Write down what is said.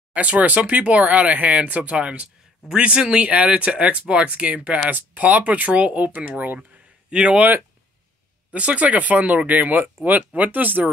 I swear, some people are out of hand sometimes. Recently added to Xbox Game Pass, Paw Patrol Openworld. You know what? This looks like a fun little game. What does the